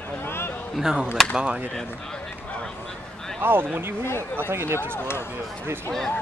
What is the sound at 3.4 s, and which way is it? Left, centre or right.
Speech, right.